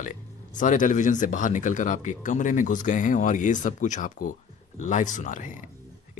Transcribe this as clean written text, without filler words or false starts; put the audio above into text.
सारे टेलीविजन से बाहर निकलकर आपके कमरे में घुस गए हैं और ये सब कुछ आपको लाइव सुना रहे हैं।